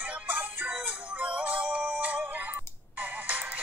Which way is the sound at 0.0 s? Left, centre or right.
Right.